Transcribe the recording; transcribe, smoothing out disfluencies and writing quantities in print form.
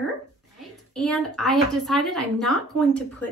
And I have decided I'm not going to put